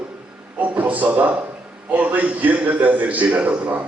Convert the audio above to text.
O posada orada yem ve benzeri şeyler de kullanılıyor.